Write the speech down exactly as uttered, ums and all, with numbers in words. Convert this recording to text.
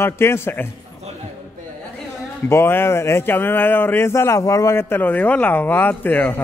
quince. Vos, Ever, es que a mí me dio risa la forma que te lo dijo la Fati.